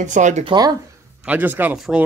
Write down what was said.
Inside the car, I just got to throw